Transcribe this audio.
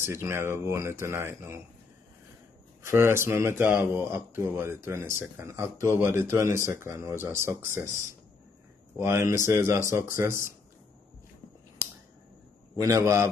Message mi a go go on tonight now. First, mek mi talk about October the 22nd. October the 22nd was a success. Why mi seh it's a success? We never have